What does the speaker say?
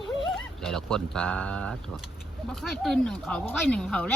แต่ละคนป้าโถ บ่ค่อยตื่นหนึ่งเขาบ่ค่อยหนึ่งเขาแ